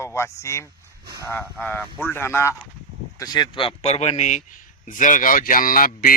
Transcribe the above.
Washim, Buldhana, तसेच परभणी, जळगाव, जालना, बीड.